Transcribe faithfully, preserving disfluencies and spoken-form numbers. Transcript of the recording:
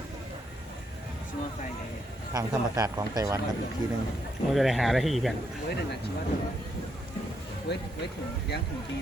ทางธรรมชาติของไต้หวันครับอีกทีหนึ่ง เราจะได้หาได้ที่อีกกัน ไว้หนึ่งนะชีว่า ไว้ไว้ถุงย่างถุงจี。